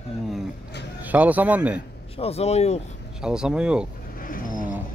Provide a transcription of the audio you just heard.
Şalı saman ne? Şal zaman yok. Şalı saman yok.